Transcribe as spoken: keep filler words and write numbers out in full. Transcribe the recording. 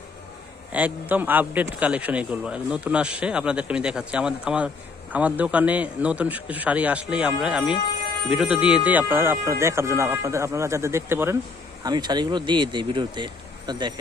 একদম update collection এগুলো নতুন আসছে, আপনাদেরকে আমি দেখাচ্ছি। আমার আমার আমার দোকানে নতুন কিছু শাড়ি আসলেই আমরা আমি ভিডিওতে দিয়ে দিই, আপনারা আপনারা দেখার জন্য, আপনাদের আপনারা যাতে দেখতে পারেন আমি শাড়িগুলো দিয়ে দিই ভিডিওতে, আপনারা দেখেন।